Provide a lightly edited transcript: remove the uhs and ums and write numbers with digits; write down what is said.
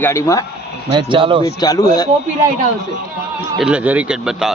ગાડીમાં. મેચ ચાલુ. મેચ ચાલુ હે. કોપીરાઇટ આવશે. એટલે જરીક જ બતાવો.